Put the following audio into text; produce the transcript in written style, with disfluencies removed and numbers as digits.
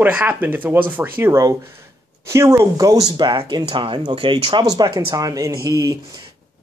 Would have happened if it wasn't for Hiro. Hiro goes back in time, okay? He travels back in time and he